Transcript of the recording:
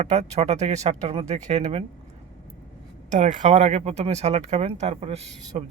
6টা থেকে 7টার মধ্যে খেয়ে নেবেন। তার খাওয়ার আগে প্রথমে স্যালাড খাবেন, তারপরে সবজি।